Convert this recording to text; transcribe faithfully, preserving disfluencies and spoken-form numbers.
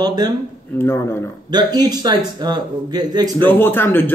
About them? No, no, no. They're each like uh, get- explain. The whole time they're.